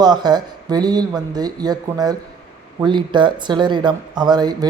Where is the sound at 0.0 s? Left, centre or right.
Centre.